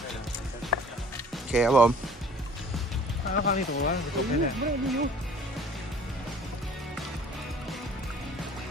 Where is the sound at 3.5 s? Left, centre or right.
Left.